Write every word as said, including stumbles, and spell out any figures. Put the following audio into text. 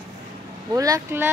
Bulaklak.